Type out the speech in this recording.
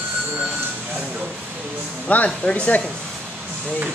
Come on, 30 seconds.